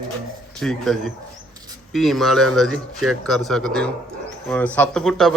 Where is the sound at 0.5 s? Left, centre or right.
Centre.